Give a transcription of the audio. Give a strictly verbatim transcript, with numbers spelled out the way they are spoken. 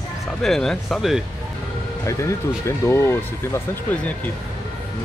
Saber, né? Saber. Aí tem de tudo, tem doce, tem bastante coisinha aqui.